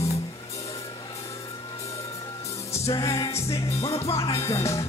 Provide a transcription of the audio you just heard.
Strength, stick. What my partner in crime?